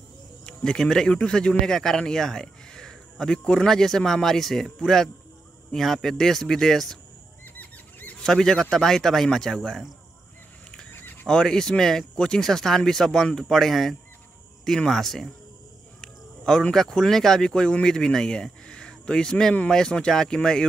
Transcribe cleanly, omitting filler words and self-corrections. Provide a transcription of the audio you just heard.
देखिए, मेरा यूट्यूब से जुड़ने का कारण यह है, अभी कोरोना जैसे महामारी से पूरा यहाँ पे देश विदेश सभी जगह तबाही तबाही मचा हुआ है और इसमें कोचिंग संस्थान भी सब बंद पड़े हैं 3 माह से और उनका खुलने का भी कोई उम्मीद भी नहीं है। तो इसमें मैं सोचा कि मैं।